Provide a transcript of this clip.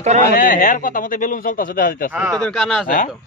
মানে হের কথা মতে বেলুন চলতেছে দেখা যাইতাছে। কানা আছে।